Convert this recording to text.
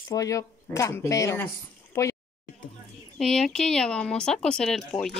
Pollo campero. Pollo. Y aquí ya vamos a cocer el pollito.